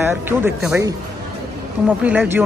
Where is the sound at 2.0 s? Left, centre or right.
Centre.